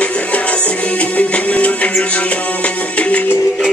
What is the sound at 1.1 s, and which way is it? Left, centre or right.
Music, left.